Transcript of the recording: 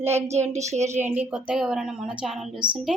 Like చేయండి, share చేయండి. కొత్తగా ఎవరైనా మన ఛానల్ చూస్తుంటే.